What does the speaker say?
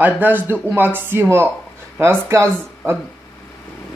Однажды у Максима. Рассказ.